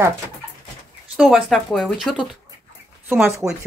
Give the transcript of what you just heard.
Так, что у вас такое? Вы что тут с ума сходите?